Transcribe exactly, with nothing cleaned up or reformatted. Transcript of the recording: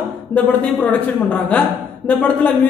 இந்த படத்தையும் ப்ரொடக்ஷன் பண்றாங்க. இந்த படத்துல.